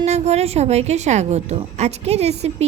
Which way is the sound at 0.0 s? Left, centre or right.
Right.